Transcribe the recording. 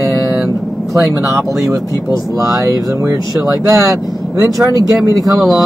And playing Monopoly with people's lives and weird shit like that, and then trying to get me to come along.